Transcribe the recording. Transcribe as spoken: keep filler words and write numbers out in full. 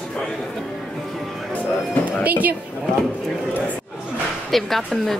Thank you. They've got the movie.